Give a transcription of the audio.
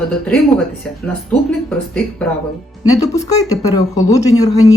Дотримуватися наступних простих правил. Не допускайте переохолоджень організму.